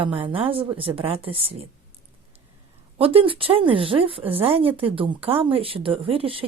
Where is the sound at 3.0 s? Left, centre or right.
Centre.